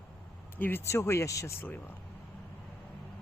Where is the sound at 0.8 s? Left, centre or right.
Left.